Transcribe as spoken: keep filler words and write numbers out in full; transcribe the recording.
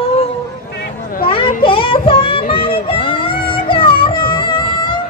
काके सोनार।